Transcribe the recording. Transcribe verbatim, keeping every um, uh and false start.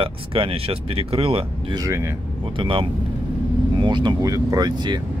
Скания сейчас перекрыла движение. Вот и нам можно будет пройти.